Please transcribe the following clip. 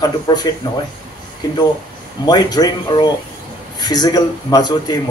Khan tu perfect nohoi. Kintu moi dream aro physical majo te.